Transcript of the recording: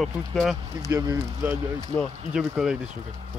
Pusta, idziemy, no, idziemy kolejny szukać.